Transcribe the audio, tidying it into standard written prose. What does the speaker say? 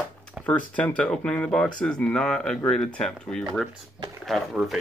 First attempt at opening the box is not a great attempt. We ripped half of her face.